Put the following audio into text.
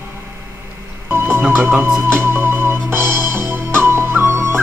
なんかあるかな、続き。